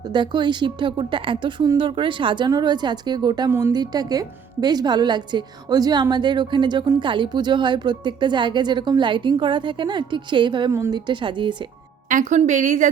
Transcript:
তো দেখো এই শিব ঠাকুরটা এত সুন্দর করে সাজানো রয়েছে আজকে গোটা মন্দিরটাকে, বেশ ভালো লাগছে। ওই যে আমাদের ওখানে যখন কালী পুজো হয় প্রত্যেকটা জায়গায় যেরকম লাইটিং করা থাকে না, ঠিক সেইভাবে মন্দিরটা সাজিয়েছে। এখন বেরিয়ে।